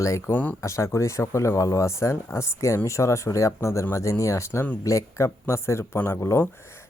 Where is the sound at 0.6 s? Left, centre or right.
Left.